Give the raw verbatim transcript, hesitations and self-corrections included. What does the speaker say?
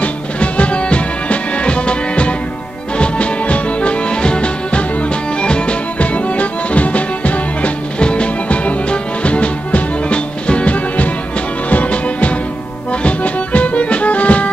(no speech)